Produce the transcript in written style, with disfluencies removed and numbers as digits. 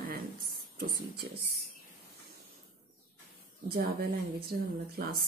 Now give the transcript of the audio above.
And procedures. Java ലാംഗ്വേജിൽ നമ്മൾ class